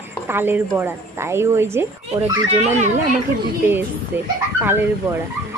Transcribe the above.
তালের বড়া। তাই ওই যে ওরা দুজনে মিলে আমাকে দিতে এসছে তালের বড়া।